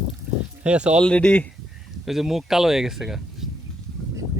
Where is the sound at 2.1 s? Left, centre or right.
Centre.